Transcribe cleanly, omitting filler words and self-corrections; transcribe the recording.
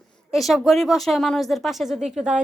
এইসব গরিব অসহায় মানুষদের পাশে যদি একটু দাঁড়ায়।